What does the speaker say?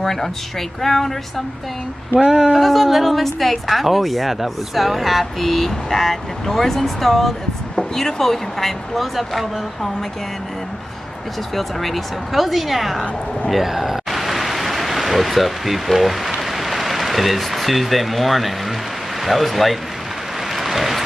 Weren't on straight ground or something. Well, but those are little mistakes. I'm just yeah, that was so weird. Happy that the door is installed. It's beautiful. We can finally close up our little home again, and it just feels already so cozy now. Yeah. What's up, people? It is Tuesday morning. That was lightning. It's